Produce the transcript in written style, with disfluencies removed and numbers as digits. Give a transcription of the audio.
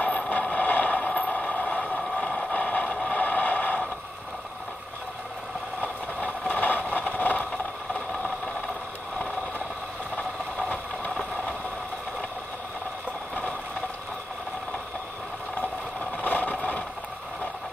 (no speech)